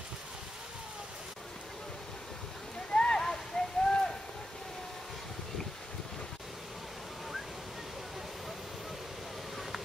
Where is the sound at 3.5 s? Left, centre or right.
Left.